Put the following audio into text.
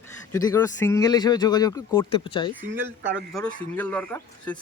যদি কারো সিঙ্গেল হিসেবে যোগাযোগ করতে চাই? সিঙ্গেল কারোর ধরো সিঙ্গেল দরকার, সে।